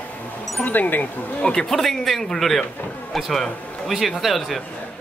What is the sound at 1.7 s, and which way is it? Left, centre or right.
A man's voice, centre.